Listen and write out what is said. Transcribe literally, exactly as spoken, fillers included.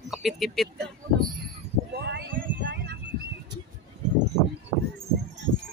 Kepit-kipit.